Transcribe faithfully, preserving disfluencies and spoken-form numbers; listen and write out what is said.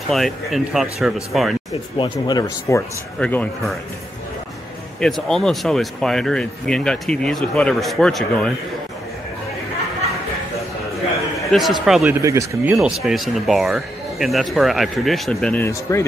Flight and top service bar. It's watching whatever sports are going current. It's almost always quieter. It again got T Vs with whatever sports are going. This is probably the biggest communal space in the bar, and that's where I've traditionally been, and it's great.